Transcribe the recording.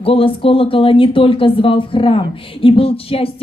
Голос колокола не только звал в храм и был частью.